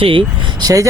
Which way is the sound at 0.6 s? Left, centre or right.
Right.